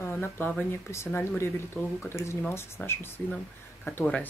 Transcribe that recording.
на плавание к профессиональному реабилитологу, который занимался с нашим сыном, которая